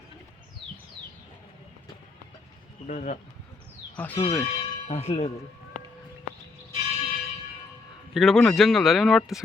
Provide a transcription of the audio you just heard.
कुठं जा? असंच आहे. असलं रे. इकडे बघ ना, जंगल झाले म्हणून वाटतं.